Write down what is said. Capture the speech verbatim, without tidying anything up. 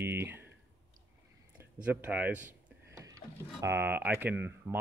The zip ties, uh, I can